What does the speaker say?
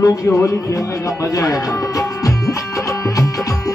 लोगों की होली खेलने का मजा आएगा।